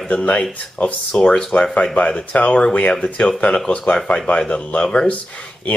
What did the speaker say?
The Knight of Swords clarified by the Tower. We have the Two of Pentacles clarified by the Lovers.